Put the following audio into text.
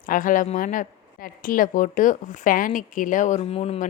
அகலமான தட்டில் போட்டு ஃபேனுக்கு கீழே ஒரு 3 மணி.